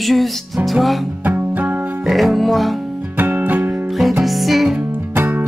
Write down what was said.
Juste toi et moi, près d'ici.